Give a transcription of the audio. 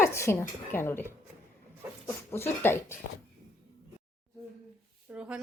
পারছি না কেন রে, প্রচুর টাইট। রোহান।